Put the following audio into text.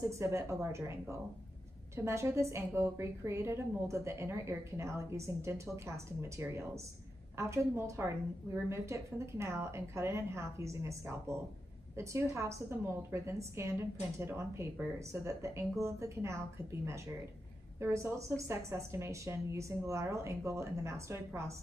Exhibit a larger angle. To measure this angle, we created a mold of the inner ear canal using dental casting materials. After the mold hardened, we removed it from the canal and cut it in half using a scalpel. The two halves of the mold were then scanned and printed on paper so that the angle of the canal could be measured. The results of sex estimation using the lateral angle and the mastoid process.